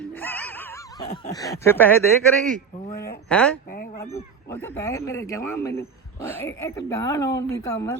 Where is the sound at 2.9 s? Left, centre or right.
Left.